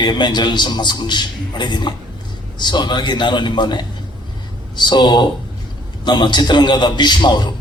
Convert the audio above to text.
MA journalism mass ಮಾಡಿದ್ದೀನಿ. So ಹಾಗಾಗಿ ನಾನು ನಿಮ್ಮನೆ. ಸೊ ನಮ್ಮ ಚಿತ್ರರಂಗದ ಭೀಷ್ಮ ಅವರು.